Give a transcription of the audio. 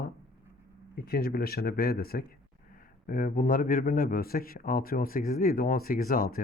ikinci bileşene B desek. Bunları birbirine bölsek 6'ya 18 değil de 18'e 6.